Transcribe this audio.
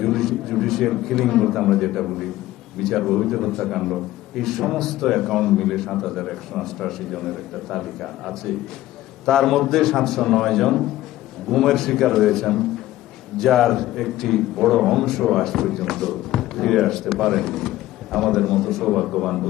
Judicial killing বলতে আমরা যেটা বলি, বিচার বহির্ভূত হত্যাকাণ্ড, এই সমস্ত অ্যাকাউন্ট মিলে ৭,১৮৮ জনের একটা তালিকা আছে। তার মধ্যে ৭০৯ জন গুমের শিকার হয়েছেন, যার একটি বড় অংশ আজ পর্যন্ত ফিরে আসতে পারেননি। আমাদের মতো সৌভাগ্যবান।